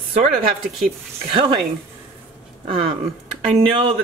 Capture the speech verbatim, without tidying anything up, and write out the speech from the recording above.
Sort of have to keep going. Um, I know that.